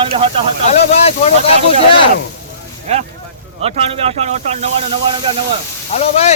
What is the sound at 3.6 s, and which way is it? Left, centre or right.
Speech, centre.